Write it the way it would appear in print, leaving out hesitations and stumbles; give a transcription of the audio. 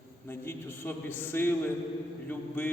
Найдіть у собі сили любити.